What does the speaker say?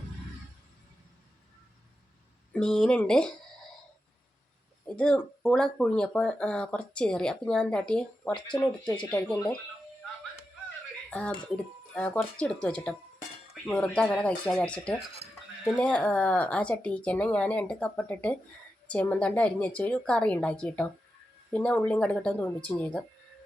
മീനുണ്ട്. ഇത് പൂള പുഴുങ്ങിയപ്പോൾ കുറച്ച് ഏറി. അപ്പോൾ ഞാൻ എന്താട്ടി കുറച്ചൊന്ന് എടുത്ത് വെച്ചിട്ടായിരിക്കും കുറച്ച് എടുത്ത് വെച്ചിട്ടോ വെറുതെ അങ്ങനെ കഴിക്കാൻ വിചാരിച്ചിട്ട്. പിന്നെ ആ ചട്ടിക്ക് തന്നെ ഞാൻ 2 കപ്പിട്ടിട്ട് ചെമ്മന്തണ്ട് അരിഞ്ഞ് വെച്ചൊരു കറി ഉണ്ടാക്കി കേട്ടോ. പിന്നെ ഉള്ളിയും കടുകിട്ടും തൂമിച്ചും ചെയ്തു.